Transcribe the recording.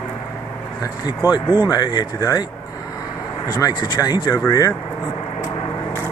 It's actually quite warm out here today, which makes a change over here.